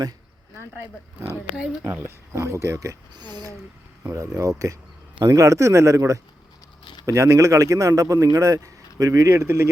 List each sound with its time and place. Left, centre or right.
1.5 s speech: centre
1.8 s speech: right
4.1 s speech: right